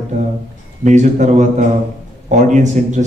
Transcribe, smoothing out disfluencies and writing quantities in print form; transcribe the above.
Major తర్వాత audience interest.